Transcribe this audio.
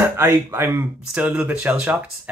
I'm still a little bit shell-shocked.